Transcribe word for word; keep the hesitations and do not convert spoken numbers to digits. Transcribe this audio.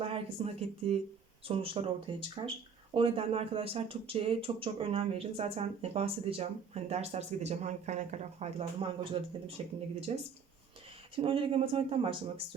Herkesin hak ettiği sonuçlar ortaya çıkar. O nedenle arkadaşlar, Türkçe'ye çok çok önem verin. Zaten bahsedeceğim. Hani ders ders gideceğim. Hangi kaynaklardan faydalandım, hangi hocaları dinledim şeklinde gideceğiz. Şimdi öncelikle matematikten başlamak istiyorum.